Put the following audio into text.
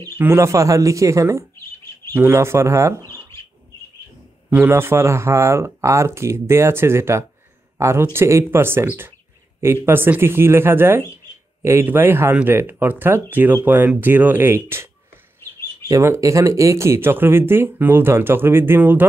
মুনাফার হার লিখি এখানে, মুনাফার হার আর কি দেয়া আছে যেটা, আর হচ্ছে 8%। 8%কে কি লেখা যায়? 8/100, অর্থাৎ 0.08। এবং এখানে এ কি? চক্রবৃদ্ধি মূলধন, চক্রবৃদ্ধি মূলধন।